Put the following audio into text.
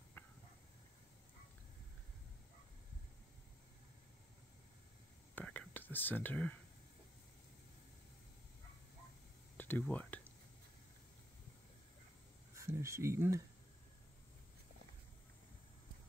Back up to the center. To do what? Finish eating?